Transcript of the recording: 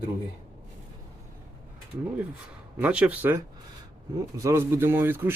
Другий. Ну і наче все. Ну, зараз будемо відкручувати.